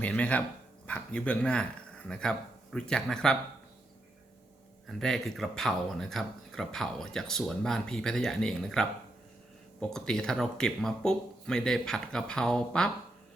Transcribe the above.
เห็นไหมครับ ผักอยู่เบื้องหน้านะครับ รู้จักนะครับ อันแรกคือกระเพรานะครับ กระเพราจากสวนบ้านพี่พัทยานี่เองนะครับ ปกติถ้าเราเก็บมาปุ๊บไม่ได้ผัดกะเพราปั๊บ